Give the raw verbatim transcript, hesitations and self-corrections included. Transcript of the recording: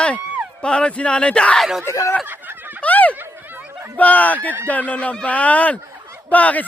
Ay, parang si nanay. Ay, muntik na naman! Ay! Bakit gano'n naman? Bakit?